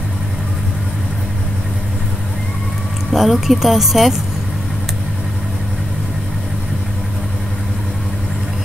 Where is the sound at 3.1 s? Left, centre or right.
Centre.